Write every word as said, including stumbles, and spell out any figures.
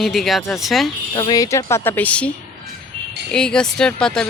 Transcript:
মেহেদি গাছ আছে, তবে এটার পাতা বেশি, এই গাছটার পাতা।